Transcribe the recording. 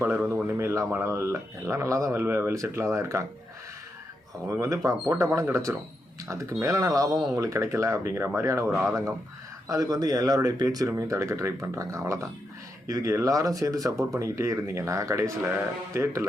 பலர் வந்து ஒன்றுமே இல்லாமலாம் இல்லை, எல்லாம் நல்லா தான் வெல் செட்டிலாக தான் இருக்காங்க. அவங்களுக்கு வந்து போட்ட பணம் கிடச்சிரும், அதுக்கு மேலான லாபம் அவங்களுக்கு கிடைக்கல அப்படிங்கிற மாதிரியான ஒரு ஆதங்கம். அதுக்கு வந்து எல்லாருடைய பேச்சுரிமையும் தடுக்க ட்ரை பண்ணுறாங்க, அவ்வளோதான். இதுக்கு எல்லாரும் சேர்ந்து சப்போர்ட் பண்ணிக்கிட்டே இருந்தீங்கன்னா கடைசியில் தேட்டரில்.